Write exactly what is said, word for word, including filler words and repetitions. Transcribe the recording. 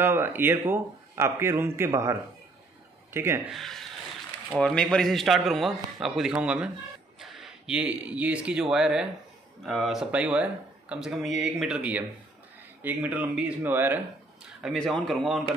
Air को आपके room के बाहर, ठीक है। और मैं एक बार इसे स्टार्ट करूँगा, आपको दिखाऊंगा मैं। ये ये इसकी जो वायर है, सप्लाई वायर, कम से कम ये एक मीटर की है, एक मीटर लंबी इसमें वायर है। अभी मैं इसे ऑन करूँगा, ऑन करने।